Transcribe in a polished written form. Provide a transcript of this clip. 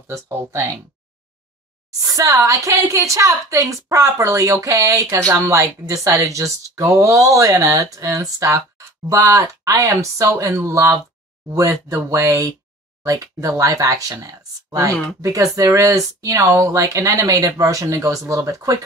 This whole thing. So I can't catch up things properly, okay? Because I'm like decided to just go all in it and stuff. But I am so in love with the way like the live action is. Like, because there is, you know, like an animated version that goes a little bit quicker.